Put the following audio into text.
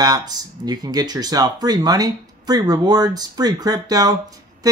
Apps. You can get yourself free money, free rewards, free crypto.